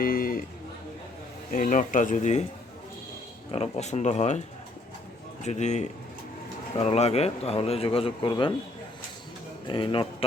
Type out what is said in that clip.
এই নটটা যদি কারো পছন্দ হয়, যদি কারো লাগে তাহলে যোগাযোগ করবেন। এই নটটা।